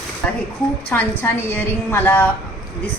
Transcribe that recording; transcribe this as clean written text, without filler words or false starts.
हे खूप छान छान इयरिंग मला दिस.